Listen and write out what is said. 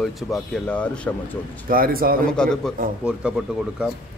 ഒഴിച്ച് ബാക്കി എല്ലാവരും ക്ഷമ ചോദിച്ചു. നമുക്കത് പൊരുത്തപ്പെട്ട് കൊടുക്കാം.